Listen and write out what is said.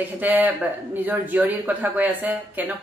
তেখেতে নিজৰ জীয়ৰীৰ কথা কৈ আছে। কেনেকুৱা।